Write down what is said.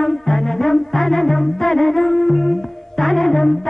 തനനം തനനം തനനം തനനം.